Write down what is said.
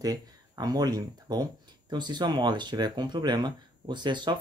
Ter a molinha, tá bom? Então, se sua mola estiver com problema, você é só